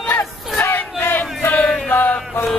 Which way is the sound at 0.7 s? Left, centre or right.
Left.